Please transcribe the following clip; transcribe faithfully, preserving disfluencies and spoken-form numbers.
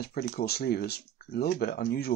It's a pretty cool sleeve. It's a little bit unusual.